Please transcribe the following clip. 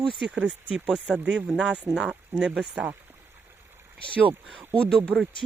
Христі посадив нас на небесах, щоб у доброті.